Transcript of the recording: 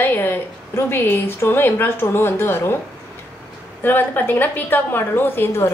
Ruby ஸ்டோனும் emerald ஸ்டோனும் வந்து வரும். இதில் வந்து பார்த்தீங்கன்னா பீகாக் மாடலும் சேர்ந்து வரும்.